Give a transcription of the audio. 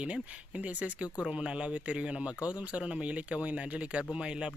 இந்த எஸ்எஸ்கேவுக்கு ரொம்ப நல்லாவே தெரியும். நம்ம கௌதம் சாரும் நம்ம இலக்கியாவும் இந்த அஞ்சலி கர்ப்பமாக இல்லை.